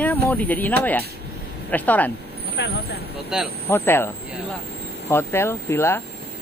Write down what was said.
Mau dijadiin apa ya? Restoran? Hotel, hotel. Hotel. Hotel. Iya. Hotel, villa.